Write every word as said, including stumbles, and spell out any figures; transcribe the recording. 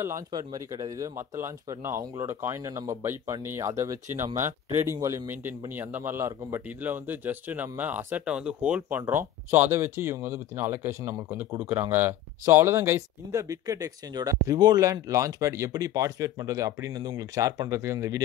Launch bad மாதிரி கிடையாது இது. மற்ற லான்ச் பேட்னா அவங்களோட காயினை நம்ம பை பண்ணி அதை வச்சு நம்ம trading volume maintain பண்ணி அந்த மாதிரிலாம் இருக்கும். பட் இதில் வந்து ஜஸ்ட் நம்ம அசட்டை வந்து ஹோல்ட் பண்ணுறோம். ஸோ அதை வச்சு இவங்க வந்து பார்த்தீங்கன்னா அலோகேஷன் நம்மளுக்கு வந்து கொடுக்குறாங்க. ஸோ அவ்வளோதான் கைஸ், இந்த பிட்கெட் எக்ஸ்சேஞ்சோட ரிவோர்லேண்ட் லான்ச் பேட் எப்படி பார்ட்டிசிபேட் பண்ணுறது அப்படின்னு வந்து உங்களுக்கு ஷேர் பண்ணுறதுக்கு இந்த வீடியோ.